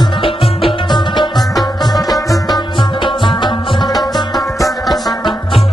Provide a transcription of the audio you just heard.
(no speech)